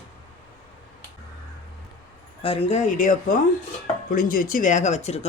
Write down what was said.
பாருங்க, இடியாப்பம் புளிஞ்சு வச்சு வேக வச்சுருக்கோம்.